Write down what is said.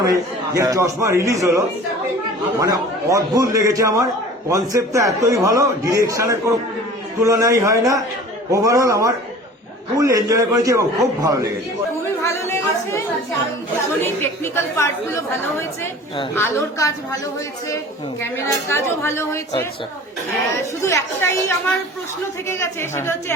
যে চশমা রিলিজ হলো, মানে অদ্ভুত লেগেছে আমার। কনসেপ্টটা এতই ভালো, ডিরেকশনের কোনো তুলনাই হয় না। ওভারঅল আমার ফুল এনজয় করেছি এবং খুব ভালো লেগেছে। খুবই ভালো লেগেছে, ভীষণই টেকনিক্যাল পার্টগুলো ভালো হয়েছে, আলোর কাজ ভালো হয়েছে, ক্যামেরার কাজও ভালো হয়েছে। শুধু একটাই আমার প্রশ্ন থেকে গেছে, সেটা হচ্ছে।